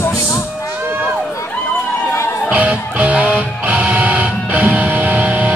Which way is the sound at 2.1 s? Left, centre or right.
Left.